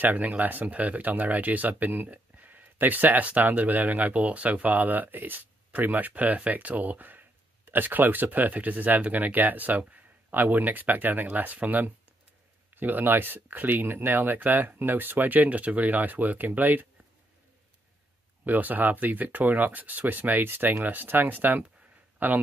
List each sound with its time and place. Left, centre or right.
0.0 s speech: right
18.4 s speech: right